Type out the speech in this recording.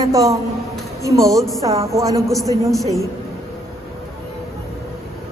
Itong i-mold sa kung anong gusto nyong shape.